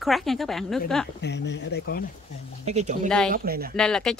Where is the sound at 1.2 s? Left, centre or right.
Left.